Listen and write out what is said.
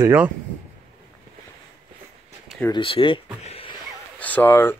Here it is here. So